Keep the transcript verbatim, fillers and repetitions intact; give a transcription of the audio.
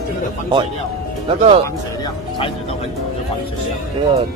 这个防水料，那个防水料，材质都很好，这防水料。这个。